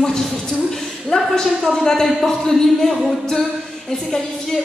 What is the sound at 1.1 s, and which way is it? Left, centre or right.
A woman's voice, centre.